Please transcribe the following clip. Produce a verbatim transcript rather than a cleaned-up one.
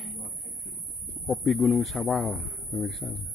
Kopi Gunung Sawal, pemirsa.